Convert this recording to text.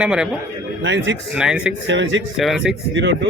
Number రేపు. 96 96 76 76 02.